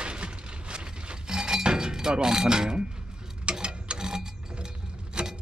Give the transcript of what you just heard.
따로 안 파네요.